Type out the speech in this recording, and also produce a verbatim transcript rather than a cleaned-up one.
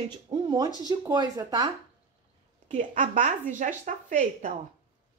Gente, um monte de coisa, tá? Porque a base já está feita, ó.